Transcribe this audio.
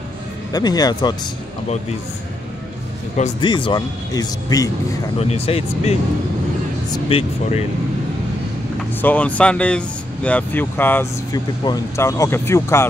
Let me hear your thoughts about this, because this one is big, and when you say it's big, it's big for real. So on Sundays, there are few cars, few people in town. Okay, few cars.